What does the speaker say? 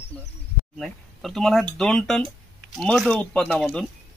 नाही तर तुम्हाला ह्या 2 टन मध उत्पादनामधून.